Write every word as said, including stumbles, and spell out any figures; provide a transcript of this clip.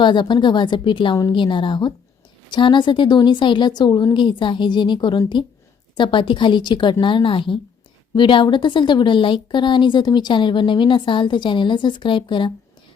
आज आपण गव्हाचं पीठ लावून घेणार आहोत. छान असं ते दोन्ही साईडला चोळून घ्यायचं आहे, जेणेकरून ती चपाती खाली चिकटणार नाही. व्हिडिओ आवडत असेल तर व्हिडिओ लाईक करा आणि जर तुम्ही चॅनलवर नवीन असाल तर चॅनलला सबस्क्राईब करा.